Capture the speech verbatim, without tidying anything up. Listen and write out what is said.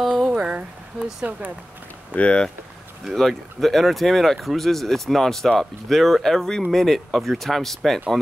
Or it was so good. Yeah. Like the entertainment at cruises, it's nonstop. There, every minute of your time spent on